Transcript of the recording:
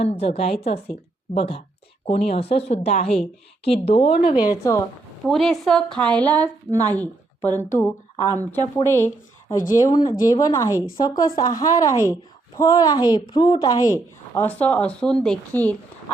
जगायचं असेल. बघा, कोणी असं सुद्धा आहे की दोन वेळचं पुरेसं खायला नाही, परंतु आमच्या पुढे जेवण आहे, सकस आहार आहे, फळ आहे, फ्रूट आहे, असं असून देखील.